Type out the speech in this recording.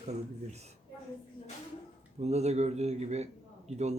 Kalabiliriz. Bunda da gördüğünüz gibi gidonlar.